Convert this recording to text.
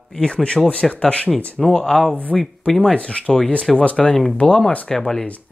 Их начало всех тошнить. Ну, а вы понимаете, что если у вас когда-нибудь была морская болезнь,